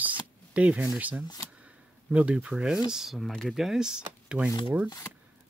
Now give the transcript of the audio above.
Dave Henderson, Mildew Perez, one of my good guys, Dwayne Ward,